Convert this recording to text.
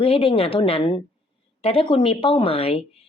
พื่อให้ได้งานเท่านั้น แต่ถ้าคุณมีเป้าหมาย